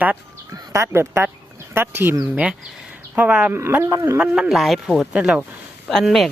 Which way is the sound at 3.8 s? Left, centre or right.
Right.